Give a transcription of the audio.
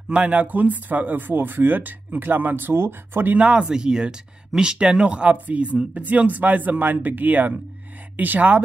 Meiner Kunst vorführt, in Klammern zu, vor die Nase hielt, mich dennoch abwiesen, beziehungsweise mein Begehren. Ich habe